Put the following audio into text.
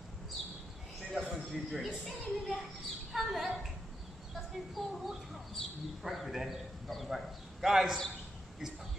See, that's what you drink. You're sitting in a hammock that's been poured water on. You pranked me then. You got me back. Guys, it's